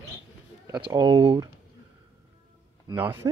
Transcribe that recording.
That's old. Nothing?